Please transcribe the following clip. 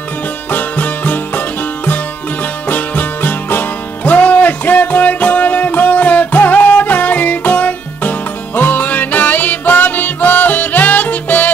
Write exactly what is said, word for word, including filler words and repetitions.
O she boj bore more pa i boj. O na i bani.